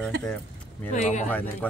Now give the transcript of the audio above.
Mire, vamos a venir con